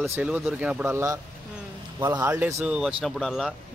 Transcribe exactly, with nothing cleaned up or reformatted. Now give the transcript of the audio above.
సెలవు దొరికినప్పుడల్లా, వాళ్ళ హాలిడేస్ వచ్చినప్పుడల్లా.